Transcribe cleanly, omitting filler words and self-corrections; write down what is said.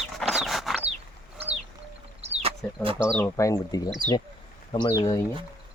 சரி, அந்த கவர் நம்ம பயன்படுத்திக்கலாம். சரி, கம்மல் இதை வைங்க.